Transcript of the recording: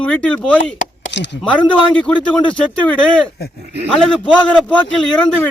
வீட்டில் போய் மருந்து வாங்கி குடித்துக் கொண்டு செத்துவிடு, அல்லது போகிற போக்கில் இறந்து விடு.